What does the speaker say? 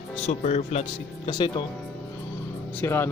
Super flat seat. Kasi ito, sira na.